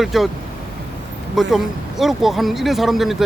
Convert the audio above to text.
뭐 좀 어렵고 한 이런 사람들한테.